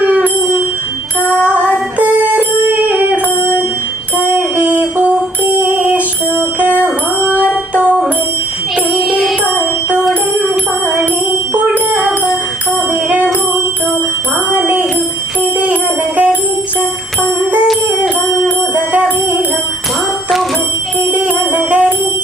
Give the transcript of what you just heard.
കാത്തരുൾവാൻ കഴിവു പേശുക മാർത്തോമൻ. തിരിപട്ടുടൻ പണിപ്പുടവ പവിഴമൂത്തു മാലയും തിരി അലങ്കരിച്ച പന്തലിൽ വന്നുതക വേണം മാർത്തോമൻ. തിരി അലങ്കരിച്ച.